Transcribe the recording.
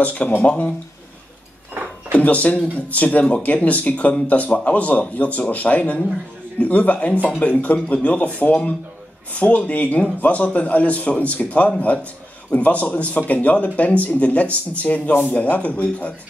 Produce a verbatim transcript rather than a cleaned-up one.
Was können wir machen? Und wir sind zu dem Ergebnis gekommen, dass wir außer hier zu erscheinen, Uwe einfach mal in komprimierter Form vorlegen, was er denn alles für uns getan hat und was er uns für geniale Bands in den letzten zehn Jahren hierher geholt hat.